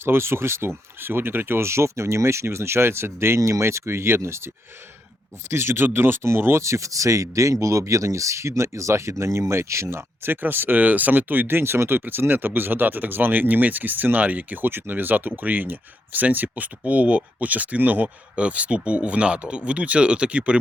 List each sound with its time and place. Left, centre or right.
0.0 s speech: right
0.9 s speech: right
5.5 s speech: right
6.2 s speech: right
10.2 s speech: right
18.3 s speech: right